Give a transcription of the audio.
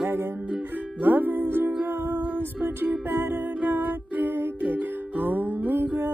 Love is a rose, but you better not pick it. Only grows.